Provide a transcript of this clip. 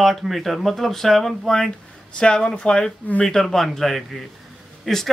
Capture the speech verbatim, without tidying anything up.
आठ मीटर, मतलब seven point seven five metre बन जाएगी। इसका।